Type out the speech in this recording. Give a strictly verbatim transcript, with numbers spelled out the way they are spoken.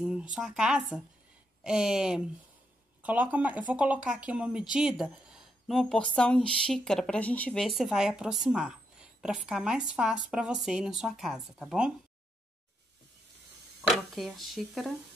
Em sua casa, é, coloca uma, eu vou colocar aqui uma medida numa porção em xícara pra gente ver se vai aproximar, pra ficar mais fácil pra você ir na sua casa, tá bom? Coloquei a xícara.